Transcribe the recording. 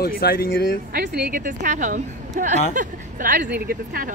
How exciting it is. I just need to get this cat home. Huh? But I just need to get this cat home.